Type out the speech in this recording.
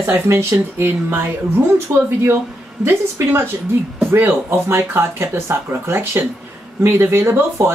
As I've mentioned in my room tour video, this is pretty much the grail of my Cardcaptor Sakura collection, made available for